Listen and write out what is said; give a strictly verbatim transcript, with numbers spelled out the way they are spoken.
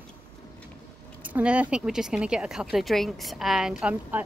And then I think we're just gonna get a couple of drinks, and I'm, I,